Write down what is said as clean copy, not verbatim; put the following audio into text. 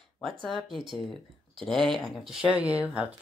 What's up, YouTube? Today I'm going to show you how to